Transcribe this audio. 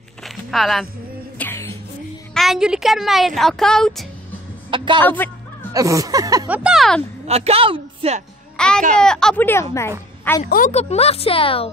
Halan. En jullie kennen mijn account. Account. Wat dan? Account. En abonneer op mij. En ook op Marcel.